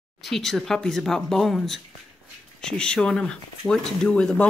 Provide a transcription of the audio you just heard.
Teach the puppies about bones. She's showing them what to do with a bone.